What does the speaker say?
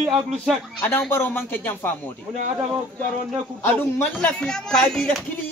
Ak lu set. Adama Barrow manke janfa modi. Mu ne Adama Barrow nekkul. Aɗum mallafi kabila kili.